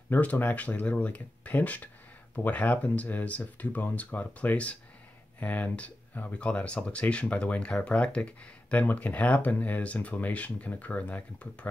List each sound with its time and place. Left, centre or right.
0.1 s speech: left